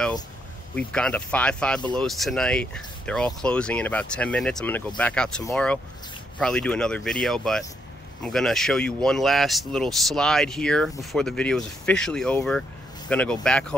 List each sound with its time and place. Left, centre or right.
0.7 s speech: centre